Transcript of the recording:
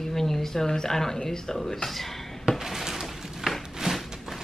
Even use those? I don't use those.